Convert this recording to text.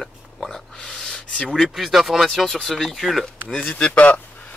Voilà. Si vous voulez plus d'informations sur ce véhicule, n'hésitez pas.